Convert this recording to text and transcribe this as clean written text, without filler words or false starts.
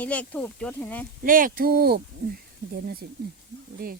เลขทูบจดให้แน่ เลขทูบเดี๋ยวนะสิเลข